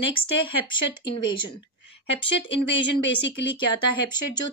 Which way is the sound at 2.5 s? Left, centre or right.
Centre.